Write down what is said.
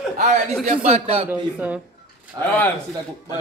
Alright, this is the bad dog, people. So. Alright, see that good.